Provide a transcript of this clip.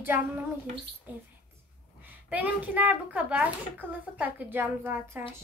Canlı mıyız? Evet. Benimkiler bu kadar. Şu kılıfı takacağım zaten.